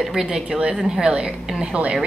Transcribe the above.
Ridiculous and hilarious.